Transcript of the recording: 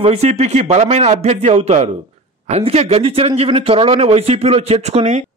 వైసీపీకి బలమైన అభ్యర్థి అవుతారు. అందుకే గంజి చిరంజీవిని త్వరలోనే వైసీపీలో చేర్చుకుని